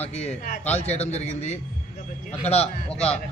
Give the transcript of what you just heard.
మాకు కాల్ చేయడం జరిగింది. అక్కడ ఒక